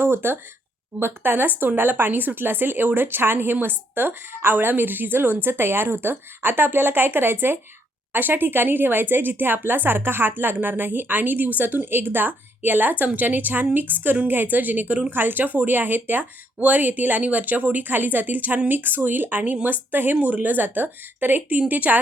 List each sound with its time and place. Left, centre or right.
0.0 s speech: right